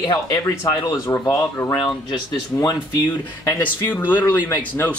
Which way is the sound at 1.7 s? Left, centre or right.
Left.